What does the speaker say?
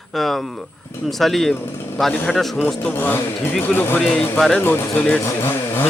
চালিয়ে বালিঘাটের সমস্ত ঢিবিগুলো ঘুরে এই পারে নদী চলে এসেছে।